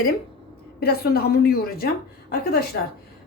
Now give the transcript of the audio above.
Biraz sonra hamurunu yoğuracağım. Arkadaşlar.